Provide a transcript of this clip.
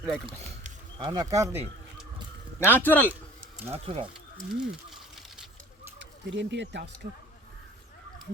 Ana carne. Natural. Natural. Per riempire tasche.